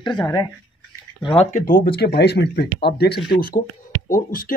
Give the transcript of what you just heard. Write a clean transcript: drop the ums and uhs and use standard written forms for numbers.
जा रहा है रात के 2:22 पे, आप देख सकते हो उसको। और उसके।